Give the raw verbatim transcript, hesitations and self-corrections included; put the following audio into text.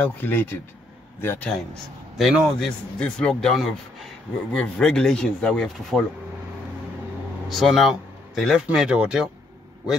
Calculated their times. They know this this lockdown with, with regulations that we have to follow. So now they left me at a hotel. Where.